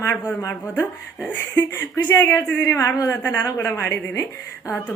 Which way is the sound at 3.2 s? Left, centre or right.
Left.